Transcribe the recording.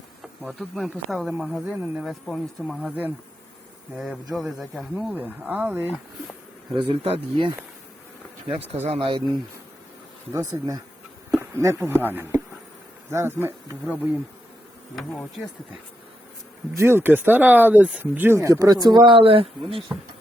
От тут ми поставили магазин, не весь повністю магазин бджоли затягнули, але результат є, я б сказав, навіть досить непоганим. Зараз ми спробуємо його очистити. Бджілки старались, бджілки Ні, тут працювали. Вони ж.